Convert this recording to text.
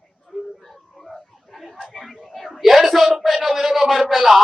2,000 ರೂಪಾಯಿ ನಾವು ವಿರೋಧ ಮಾಡ್ತಾ ಇಲ್ಲ.